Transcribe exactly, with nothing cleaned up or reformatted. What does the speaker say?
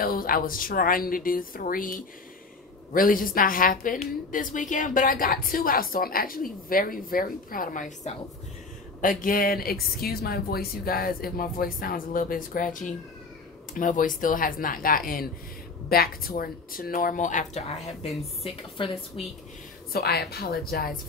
I was trying to do three. Really just not happened this weekend, but I got two out, so I'm actually very, very proud of myself. Again, excuse my voice, you guys, if my voice sounds a little bit scratchy. My voice still has not gotten back to, to normal after I have been sick for this week, so I apologize.